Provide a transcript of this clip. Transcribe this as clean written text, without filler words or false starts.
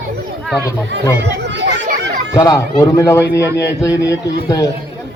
टाकू दे. चला, उर्मिला वहिनी यांनी यायचं, यांनी एक इथे.